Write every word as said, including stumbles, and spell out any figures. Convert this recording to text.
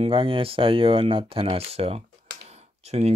영광에 쌓여 나타나서 주님.